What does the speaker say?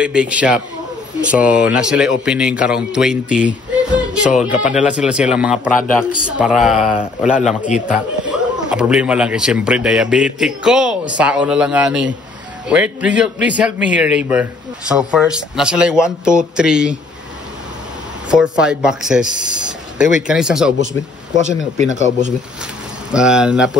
Bake Shop. So, na sila opening karong 20. So, gapadala sila silang mga products para wala lang makita. Ang problema lang kay siyempre diabetic ko. Sao na lang ani. Wait, please, please help me here, Raver. So first, na sila 1, 2, 3, 4, 5 boxes. Eh wait, kanang isang sa ubos, be? Kuha siya ng pinakaubos, be? Napo.